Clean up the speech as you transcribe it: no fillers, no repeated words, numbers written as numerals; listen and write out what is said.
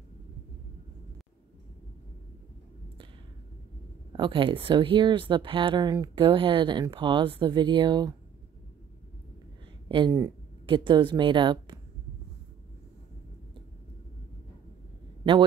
Okay, so here's the pattern. Go ahead and pause the video and get those made up. Now what